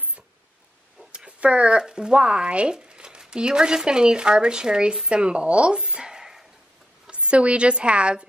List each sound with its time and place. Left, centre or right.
1.1 s speech: right
5.0 s a sound: right
7.1 s a woman's voice: right